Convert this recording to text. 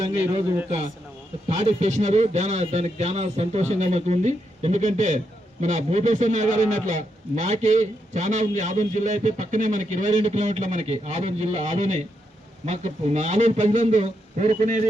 ఈరోజు ఒక తాడి తెచ్చినారు. దానికి చాలా సంతోషంగా మాకు ఉంది. ఎందుకంటే మన భూపేశ్వర గారు అట్లా మాకి చాలా ఉంది. ఆదోని జిల్లా అయితే పక్కనే మనకి 22 కిలోమీటర్ల మనకి ఆదోని జిల్లా ఆదోనే. మాకు ఆదోని ప్రజలందరూ కోరుకునేది.